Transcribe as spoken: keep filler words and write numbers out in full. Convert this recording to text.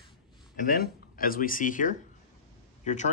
And then, as we see here, your charger.